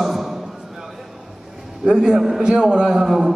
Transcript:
Yeah, you know what, I have a